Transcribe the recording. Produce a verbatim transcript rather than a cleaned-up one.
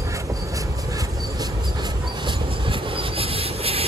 (no speech)